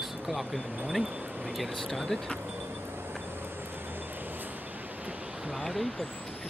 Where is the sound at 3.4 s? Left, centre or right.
Right.